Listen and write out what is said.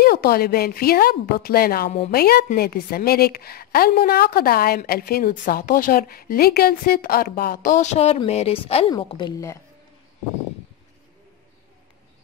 يطالبان فيها ببطلان عمومية نادي الزمالك المنعقدة عام 2019 لجلسة 14 مارس المقبل.